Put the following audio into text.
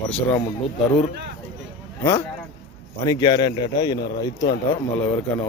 పరశురాముడు ధరూర్ పని గ్యారెంటీ అట. ఈయన రైతు అంట. మళ్ళీ ఎవరికైనా.